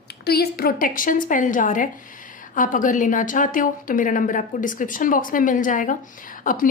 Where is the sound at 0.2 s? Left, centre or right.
Left.